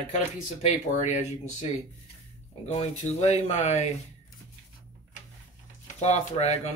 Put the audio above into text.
I cut a piece of paper already, as you can see. I'm going to lay my cloth rag on